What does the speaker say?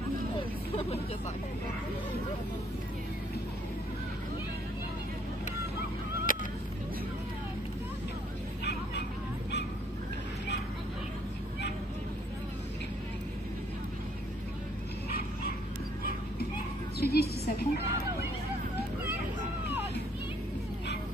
30 sekund.